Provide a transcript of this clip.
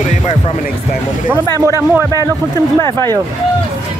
You buy from me next time. But I buy more than more, I buy no things to buy for you.